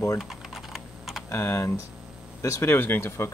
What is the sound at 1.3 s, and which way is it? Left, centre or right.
Speech, left.